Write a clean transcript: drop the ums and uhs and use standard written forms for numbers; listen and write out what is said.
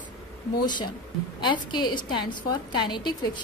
Motion. FK stands for kinetic friction.